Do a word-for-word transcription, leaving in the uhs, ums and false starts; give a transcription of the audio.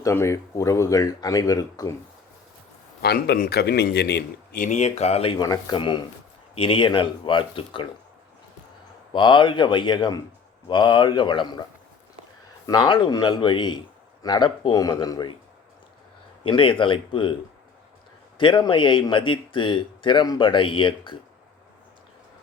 தமிழ் உறவுகள் அனைவருக்கும் அன்பன் கவிநெஞ்சனின் இனிய காலை வணக்கமும் இனிய நல் வாழ்த்துக்களும். வாழ்க வையகம், வாழ்க வளமுடன். நாளும் நல்வழி, நடப்போம் அதன் வழி. இன்றைய தலைப்பு, திறமையை மதித்து திறம்பட இயக்கு.